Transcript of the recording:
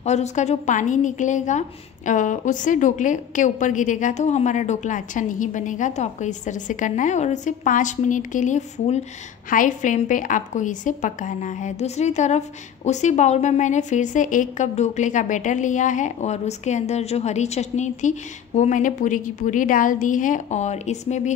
और उसका जो पानी निकलेगा उससे ढोकले के ऊपर गिरेगा तो हमारा ढोकला अच्छा नहीं बनेगा। तो आपको इस तरह से करना है और उसे 5 मिनट के लिए full high flame पे आपको इसे पकाना है। दूसरी तरफ उसी बाउल में मैंने फिर से 1 कप ढोकले का बैटर लिया है और उसके अंदर जो हरी चटनी थी वो मैंने पूरी की पूरी डाल दी है और इसमें भी।